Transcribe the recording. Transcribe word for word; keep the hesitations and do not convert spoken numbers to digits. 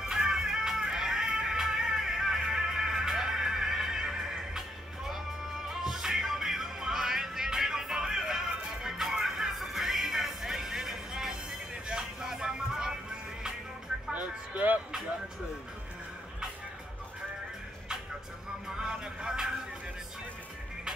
Next up, you got saved.